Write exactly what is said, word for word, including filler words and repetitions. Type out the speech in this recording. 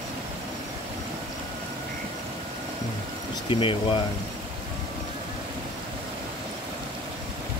Hmm, istimewa.